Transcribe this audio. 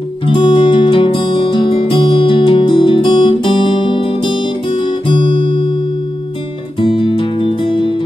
(no speech)